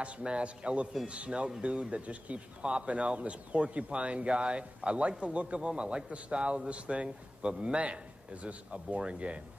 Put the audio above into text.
Mask, elephant snout dude that just keeps popping out, and this porcupine guy. I like the look of him. I like the style of this thing, but man, is this a boring game.